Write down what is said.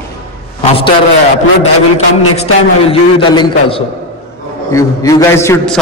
After upload, I will come next time. I will give you the link also. You guys should.